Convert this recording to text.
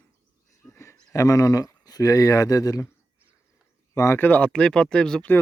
Hemen onu suya iade edelim. Lan arkada atlayıp atlayıp zıplıyor.